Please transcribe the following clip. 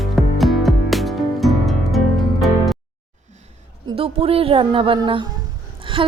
দুপুরের রান্নাবান্না।